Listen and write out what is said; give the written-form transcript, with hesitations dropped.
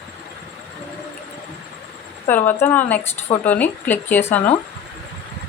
తర్వాత నా నెక్స్ట్ ఫోటోని క్లిక్ చేశాను.